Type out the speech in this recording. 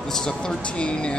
This is a 13